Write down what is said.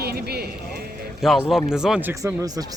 Yeni bir Ya Allah'ım, ne zaman çeksem böyle saçma.